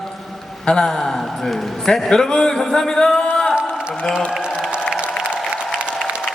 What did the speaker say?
하나, 둘, 셋. 여러분 감사합니다. 감사합니다.